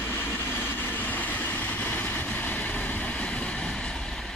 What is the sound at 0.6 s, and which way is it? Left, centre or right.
Vehicle, left.